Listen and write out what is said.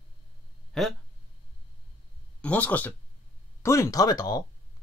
え？もしかして、プリン食べた？